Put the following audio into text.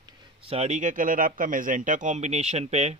साड़ी का कलर आपका magenta combination पे है।